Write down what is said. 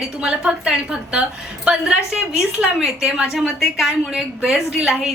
आणि तुम्हाला फक्त आणि फक्त 1520 ला मिळते. माझ्या मते काय म्हणू, एक बेस्ट डील आहे.